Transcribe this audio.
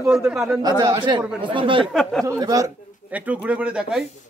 বলতে পারেন। আচ্ছা আসেন ওসমান ভাই, এবার একটু ঘুরে ঘুরে দেখাই।